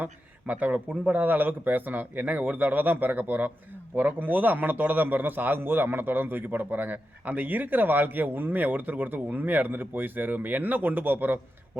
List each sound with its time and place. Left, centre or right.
0.0 s a man's voice: right